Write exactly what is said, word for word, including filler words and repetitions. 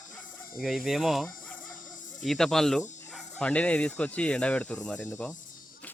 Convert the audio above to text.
ఇక ఇవేమో ఈత పండ్లు, పండినవి తీసుకొచ్చి ఎండబెడుతుర్రు మరి ఎందుకో.